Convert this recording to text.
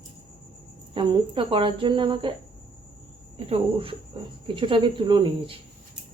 এটা মুখটা করার জন্য আমাকে এটা কিছুটা আমি তুলো নিয়েছি।